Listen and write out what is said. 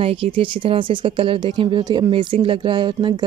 की थी अच्छी तरह से। इसका कलर देखें बहुत ही अमेजिंग लग रहा है, उतना।